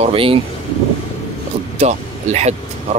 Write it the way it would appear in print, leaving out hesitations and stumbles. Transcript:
40 غدا الحد.